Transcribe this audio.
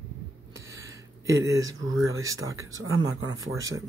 It is really stuck, so I'm not going to force it.